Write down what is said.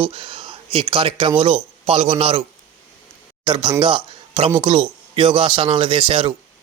ఈ కార్యక్రమంలో పాల్గొన్నారు. సందర్భంగా ప్రముఖులు యోగాసనాలు వేశారు.